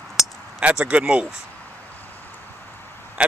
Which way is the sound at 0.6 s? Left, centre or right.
Centre.